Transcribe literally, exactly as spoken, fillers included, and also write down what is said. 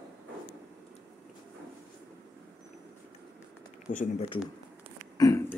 Question number two.